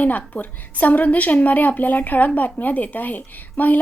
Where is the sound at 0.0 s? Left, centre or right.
Left.